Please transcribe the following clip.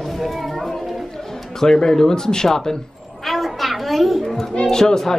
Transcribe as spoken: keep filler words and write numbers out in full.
Claire Bear doing some shopping. I want that one. Show us how